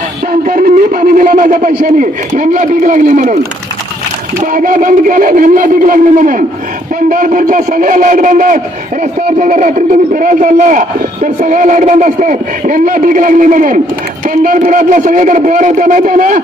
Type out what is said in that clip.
टँकरने मी पाणी दिलं माझ्या पैशाने, यांना भीक लागली म्हणून. बागा बंद केल्या, यांना भीक लागली म्हणून. पंढरपूरच्या सगळ्या लाईट बंद आहेत. रस्त्यावर जर रात्री तुम्ही फिरायला चालला तर सगळ्या लाईट बंद असतात, यांना भीक लागली म्हणून. पंढरपुरातल्या सगळीकडे बोर होते माहिती आहे ना?